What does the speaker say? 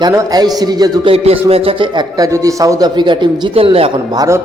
কেন এই সিরিজে দুটোই টেস্ট ম্যাচ আছে, একটা যদি south Africa team জিতেন না এখন ভারত।